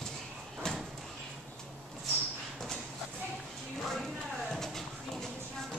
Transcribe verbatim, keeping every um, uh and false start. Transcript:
Hey, do you, are you gonna clean the kitchen up?